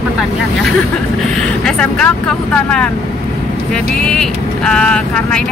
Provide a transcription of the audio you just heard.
Pertanian ya. SMK Kehutanan. Jadi karena ini